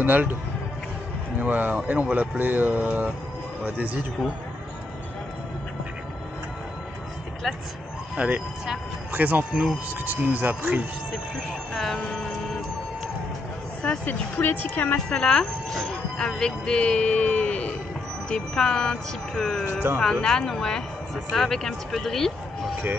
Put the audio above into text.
McDonald's. Mais voilà, elle on va l'appeler Daisy du coup. T'éclates. Allez, présente-nous ce que tu nous as pris. Je sais plus. Ça c'est du poulet tikka masala avec des pains type pain naan, ouais, c'est ça, avec un petit peu de riz. Ok.